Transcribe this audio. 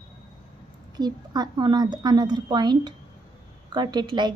Keep on another point, cut it like.